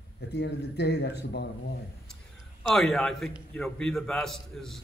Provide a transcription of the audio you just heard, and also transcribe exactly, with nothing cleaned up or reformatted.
At the end of the day, that's the bottom line. Oh yeah, I think, you know, be the best is.